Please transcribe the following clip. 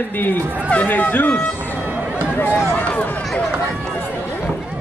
De Jesus.